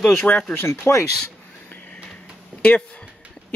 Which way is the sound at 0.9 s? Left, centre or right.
Left.